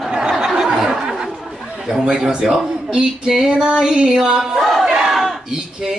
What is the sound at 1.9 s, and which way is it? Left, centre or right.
Speech, centre.